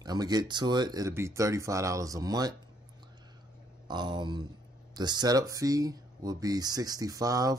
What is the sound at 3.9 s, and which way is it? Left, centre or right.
Speech, centre.